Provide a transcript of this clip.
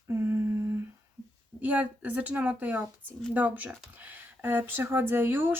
Ja zaczynam od tej opcji. Dobrze. Przechodzę już.